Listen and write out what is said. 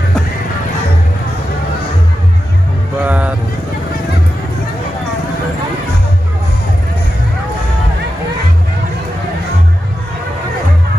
Bubar.